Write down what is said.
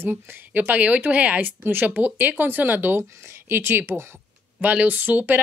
Eu paguei R$ 8 no shampoo e condicionador. E, tipo, valeu super.